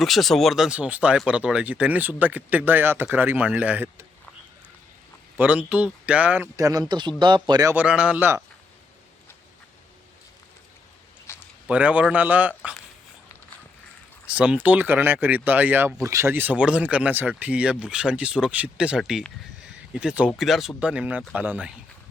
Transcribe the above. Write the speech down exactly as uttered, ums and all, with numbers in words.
वृक्ष संवर्धन संस्था आहे परतवाड्याची, त्यांनीसुद्धा कित्येकदा या तक्रारी मांडल्या आहेत, परंतु त्या त्यानंतरसुद्धा पर्यावरणाला पर्यावरणाला समतोल करण्याकरिता, या वृक्षाची संवर्धन करण्यासाठी, या वृक्षांची सुरक्षिततेसाठी इथे चौकीदारसुद्धा नेमण्यात आला नाही.